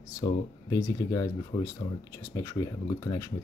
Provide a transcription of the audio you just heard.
So basically guys, before you start, just make sure you have a good connection with